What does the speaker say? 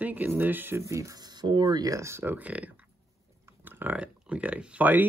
Thinking this should be 4. Yes, okay. All right, we got a Fighty.